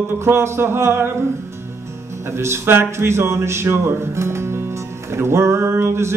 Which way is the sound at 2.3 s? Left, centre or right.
Right.